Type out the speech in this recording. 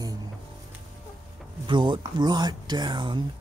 Brought right down.